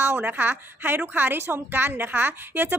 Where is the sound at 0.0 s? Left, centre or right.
Right.